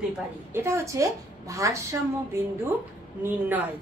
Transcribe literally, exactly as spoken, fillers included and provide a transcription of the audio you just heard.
পারি। এটা হচ্ছে ভারসাম্য বিন্দু নির্ণয়।